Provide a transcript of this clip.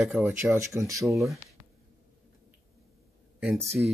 Check our charge controller and see